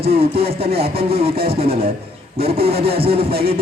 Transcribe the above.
युती असताना आपण जो विकास केलेला आहे, घरकुलमध्ये असेल,.